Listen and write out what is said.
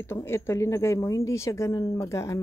Ito, linagay mo, hindi siya ganun magaan.